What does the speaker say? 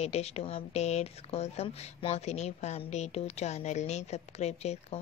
Latest updates కోసం మా సినీ family 2 ఛానల్ని సబ్స్క్రైబ్ చేసుకోండి.